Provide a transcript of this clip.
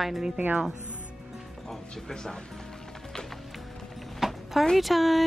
Find anything else. Oh, check this out. Party time.